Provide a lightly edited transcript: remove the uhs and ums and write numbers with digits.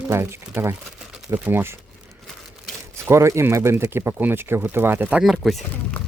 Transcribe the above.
Наклеєчки, давай, допоможу. Скоро і ми будемо такі пакуночки готувати, так, Маркусь?